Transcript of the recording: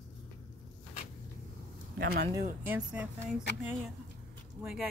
Got my new incense things in here. We got.